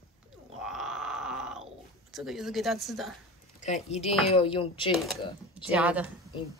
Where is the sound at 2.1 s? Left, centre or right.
Centre.